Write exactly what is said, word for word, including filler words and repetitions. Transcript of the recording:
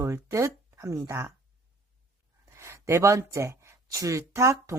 좋을 듯 합니다. 네 번째, 줄탁.